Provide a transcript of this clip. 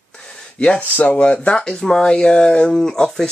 Yes, so that is my office.